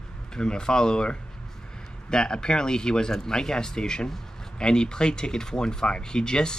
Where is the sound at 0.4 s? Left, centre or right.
Centre.